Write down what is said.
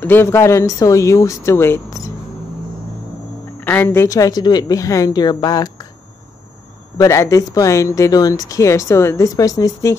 They've gotten so used to it, and they try to do it behind your back, but at this point they don't care. So this person is sneaking.